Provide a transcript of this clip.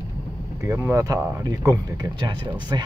Kiếm thợ đi cùng để kiểm tra chất lượng xe.